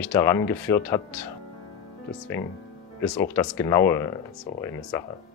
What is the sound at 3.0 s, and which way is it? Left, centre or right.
Speech, centre.